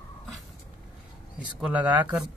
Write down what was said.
इसको लगाकर।